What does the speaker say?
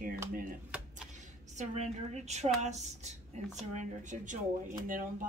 Here in a minute. Surrender to trust and surrender to joy. And then on the